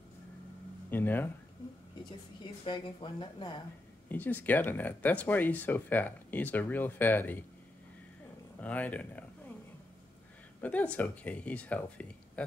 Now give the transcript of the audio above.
You know? He's begging for a nut now. He just got a nut. That's why he's so fat. He's a real fatty. I don't know. But that's okay. He's healthy.